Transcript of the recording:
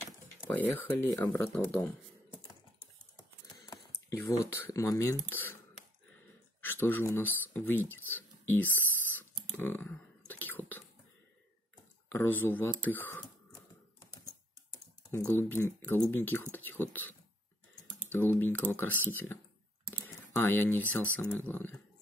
Поехали обратно в дом. И вот момент, что же у нас выйдет из таких вот розоватых, голубеньких вот этих вот голубенького красителя. А, я не взял самое главное.